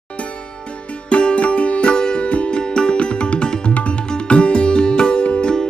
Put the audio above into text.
(no speech)